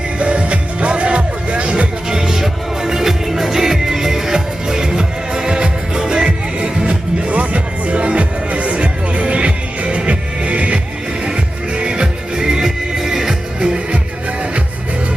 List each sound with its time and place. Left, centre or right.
0.2 s music: right
2.0 s music: right
6.2 s music: right
11.3 s music: right
12.6 s music: centre
13.6 s music: right